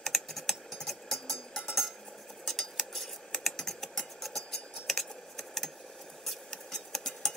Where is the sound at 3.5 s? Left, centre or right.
Centre.